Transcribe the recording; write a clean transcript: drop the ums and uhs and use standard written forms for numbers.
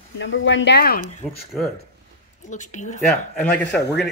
Number one down. Looks good. Looks beautiful. Yeah, and like I said, we're